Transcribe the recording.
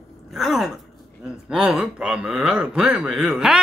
I don't. Oh, problem.